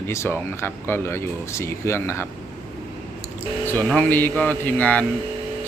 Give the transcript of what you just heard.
ที่2นะครับ ก็เหลืออยู่ 4 เครื่องนะครับ ส่วนห้องนี้ก็ทีมงาน